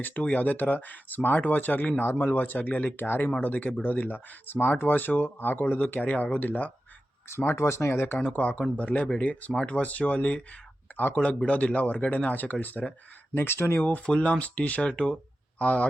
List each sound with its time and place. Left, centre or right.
0.0 s speech: left
3.0 s speech: left
3.4 s speech: left
7.3 s speech: left
8.3 s speech: left
13.3 s speech: left
13.7 s speech: left